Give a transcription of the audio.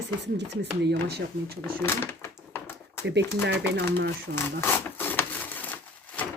Sesim gitmesin diye yavaş yapmaya çalışıyorum. Bebekliler beni anlar şu anda.